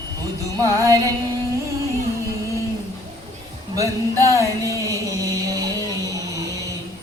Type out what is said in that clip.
പുതുമാരൻ ബന്ധാനേ.